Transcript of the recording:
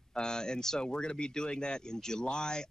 And so we're going to be doing that in July.